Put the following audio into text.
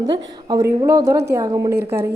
அவர் இவ்வளோ தூரம் தியாகம் பண்ணியிருக்காரு.